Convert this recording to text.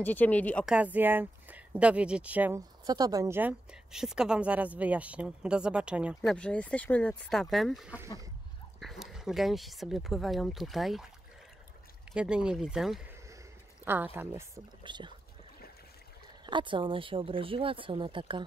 Będziecie mieli okazję dowiedzieć się, co to będzie. Wszystko Wam zaraz wyjaśnię. Do zobaczenia. Dobrze, jesteśmy nad stawem. Gęsi sobie pływają tutaj. Jednej nie widzę. A, tam jest, zobaczcie. A co ona się obraziła? Co ona taka?